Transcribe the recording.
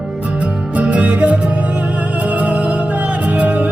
내가.